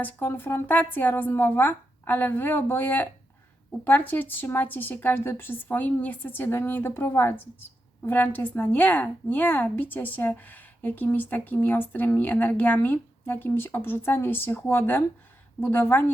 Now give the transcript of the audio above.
Konfrontacja, rozmowa, ale wy oboje uparcie trzymacie się każdy przy swoim, nie chcecie do niej doprowadzić. Wręcz jest na nie, nie, bicie się jakimiś takimi ostrymi energiami, jakimś obrzucanie się chłodem, budowanie.